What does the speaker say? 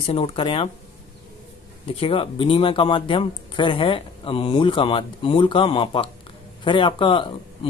से नोट करें आप, देखिएगा विनिमय का माध्यम, फिर है मूल का मापक, फिर है आपका।